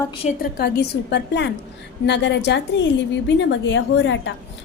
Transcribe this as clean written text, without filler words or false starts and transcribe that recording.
ಕ್ಷೇತ್ರಕ್ಕಾಗಿ super plan. ನಗರ ಜಾತ್ರೆಯಲ್ಲಿ ವಿಭಿನ್ನ ಬಗೆಯ ಹೋರಾಟ.